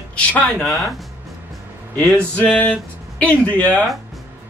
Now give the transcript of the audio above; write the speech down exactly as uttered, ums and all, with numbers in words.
China? Is it India?